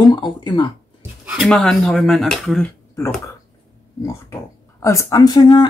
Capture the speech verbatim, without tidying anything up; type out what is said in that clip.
Warum auch immer. Immerhin habe ich meinen Acrylblock noch da. Als Anfänger.